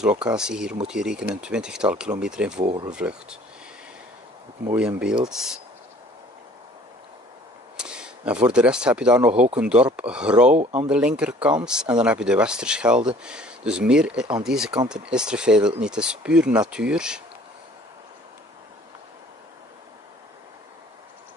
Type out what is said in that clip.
Locatie hier moet je rekenen een 20-tal kilometer in vogelvlucht. Ook mooi in beeld. En voor de rest heb je daar nog ook een dorp Grauw aan de linkerkant. En dan heb je de Westerschelde. Dus meer aan deze kanten is er feitelijk niet. Het is puur natuur.